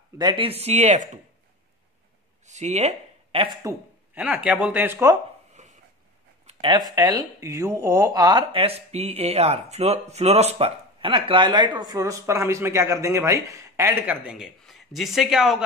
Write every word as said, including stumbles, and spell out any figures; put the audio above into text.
That is C A F two, C A F two है ना, क्या बोलते हैं इसको, F L U O R S P A R, fluorspar है ना। क्रायोलाइट और फ्लोरोस्पर हम इसमें क्या कर देंगे भाई, ऐड कर देंगे, जिससे क्या होगा।